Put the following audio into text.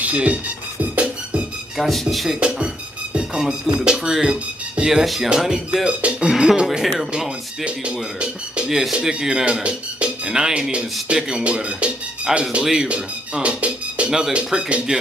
Shit. Got your chick coming through the crib. Yeah, that's your honey dip. Over here blowing sticky with her. Yeah, sticky than her. And I ain't even sticking with her. I just leave her. Another prick could get.